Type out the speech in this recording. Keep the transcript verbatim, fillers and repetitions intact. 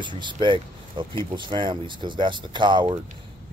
Disrespect of people's families, because that's the coward.